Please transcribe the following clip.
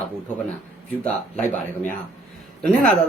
ပို့ထောက်ပံ့ပြုသလိုက်ပါတယ်ခင်ဗျာ။ တနင်္လာ။